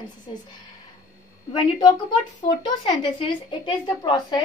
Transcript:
When you talk about photosynthesis, it is the process.